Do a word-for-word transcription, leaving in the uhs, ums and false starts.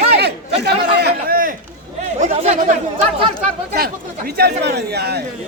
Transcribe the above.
Sir sir sir. ವಿಚಾರಿಸಿ.